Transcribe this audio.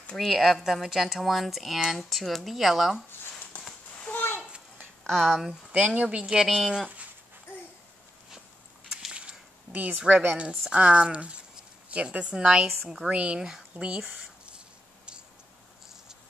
Three of the magenta ones and two of the yellow. Then you'll be getting these ribbons. Get this nice green leaf.